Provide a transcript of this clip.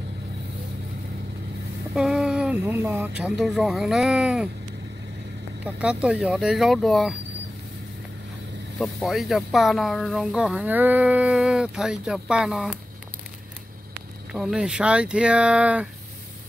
Nó chẳng tôi rong hàng nữa ta cá tôi giờ đây rau đùa tôi bỏ cho ba nó rong có hàng thay cho ba nó cho nên sai thia.